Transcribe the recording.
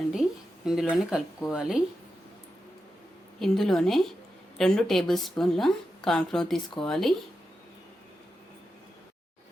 అండి, ఇందులోనే కలుపుకోవాలి. ఇందులోనే 2 టేబుల్ స్పూన్ల కార్న్ఫ్లోర్ తీసుకోవాలి.